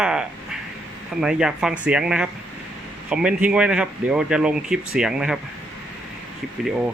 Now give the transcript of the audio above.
ท่านไหนอยากฟังเสียงนะครับ คอมเมนต์ทิ้งไว้นะครับ เดี๋ยวจะลงคลิปเสียงนะครับ คลิปวิดีโอ